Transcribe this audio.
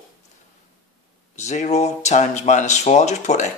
0 times minus 4, I'll just put